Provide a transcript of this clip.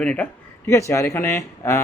এটা, ঠিক আছে। আর এখানে।